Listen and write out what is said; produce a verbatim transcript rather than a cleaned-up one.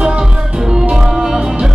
Mieux que moi.